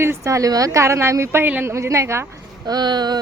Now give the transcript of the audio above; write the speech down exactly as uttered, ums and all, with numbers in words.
reels चालू आहे, कारण आम्ही पहिल्यांदा म्हणजे नाही का अं,